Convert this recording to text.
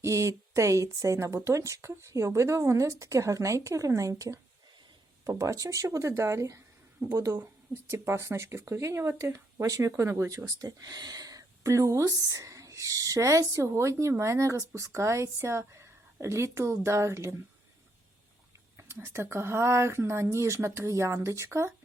І те, і цей на бутончиках, і обидва вони ось такі гарненькі, рівненькі. Побачимо, що буде далі. Буду ось ці пасиночки вкорінювати, побачимо, як вони будуть рости. Плюс ще сьогодні в мене розпускається Little Darling. Ось така гарна, ніжна трояндочка.